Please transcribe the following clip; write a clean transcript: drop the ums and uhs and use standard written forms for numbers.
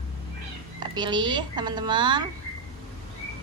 Kita pilih, teman-teman.